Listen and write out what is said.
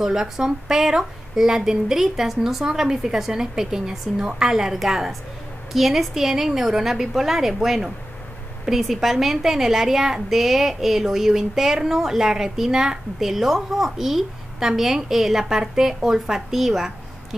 Solo axón, pero las dendritas no son ramificaciones pequeñas, sino alargadas. ¿Quiénes tienen neuronas bipolares? Bueno, principalmente en el área del oído interno, la retina del ojo y también la parte olfativa.